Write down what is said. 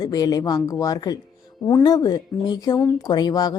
வேலை வாங்குவார்கள். உணவு மிகவும் குறைவாக.